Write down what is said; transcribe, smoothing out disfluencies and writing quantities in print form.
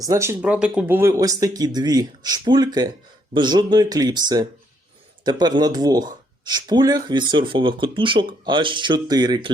Значить, братику, були ось такі дві шпульки без жодної кліпси. Тепер на двох шпулях від серфових котушок аж 4.